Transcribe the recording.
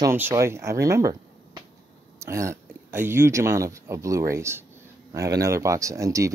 Show them so I remember. A huge amount of Blu-rays. I have another box and